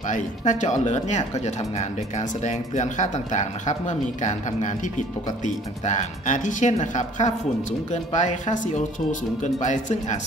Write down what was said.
ไป หน้าจอ alert เนี่ยก็จะทำงานโดยการแสดงเตือนค่าต่างๆนะครับเมื่อมีการทำงานที่ผิดปกติต่างๆ อาทิเช่นนะครับค่าฝุ่นสูงเกินไปค่า CO2 สูงเกินไป ซึ่งอาจ